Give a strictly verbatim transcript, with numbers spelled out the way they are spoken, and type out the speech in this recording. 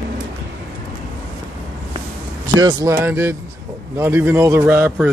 Just landed. Not even all the wrappers.